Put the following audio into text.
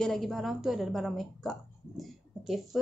Lagi barang tu adalah barang makeup. Okay, first.